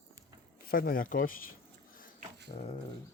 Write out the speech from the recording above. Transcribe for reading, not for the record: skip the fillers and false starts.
Fajna jakość.